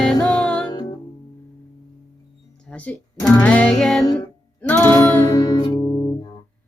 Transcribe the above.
넌. 다시 나에게 넌.